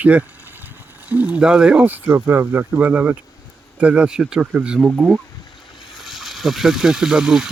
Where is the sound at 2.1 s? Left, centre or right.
Right; by 4.4 s centre.